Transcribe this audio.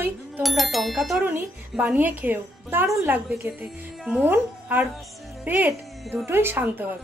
তোমরা টঙ্কা তরণী বানিয়ে খেও, দারুণ লাগবে খেতে, মন আর পেট দুটোই শান্ত হবে।